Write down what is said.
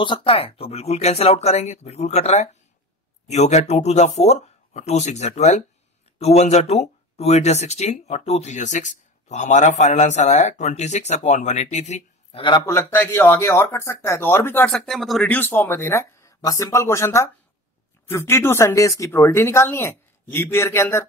हो सकता है तो बिल्कुल कैंसिल आउट करेंगे, तो बिल्कुल कट रहा है। ये हो गया 2 2 4 और 2 6 12, 2 1 2, 2 8 16 और 2 3 6। तो हमारा फाइनल आंसर आया 26/183। अगर आपको लगता है कि आगे और कट सकता है तो और भी काट सकते हैं, मतलब रिड्यूस फॉर्म में देना है। बस सिंपल क्वेश्चन था, 52 संडेज की प्रोबेबिलिटी निकालनी है लीप ईयर के अंदर।